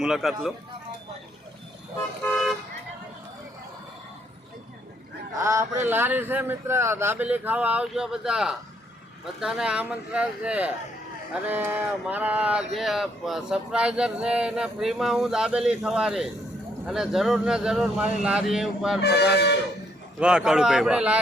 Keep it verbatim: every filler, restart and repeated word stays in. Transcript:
મુલાકાત લો. આ આપણી લારી છે મિત્ર, દાબેલી ખાવા આવજો બધા, બધાને આમંત્રણ છે. અને મારા જે સરપ્રાઇઝર છે એને ફ્રીમાં હું દાબેલી ખવાડીશ અને જરૂર ને જરૂર મારી લારી ઉપર પધારજો. વાહ કાળુભાઈ, વાહ. આપણી.